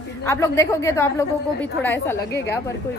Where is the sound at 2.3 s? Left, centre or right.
Left.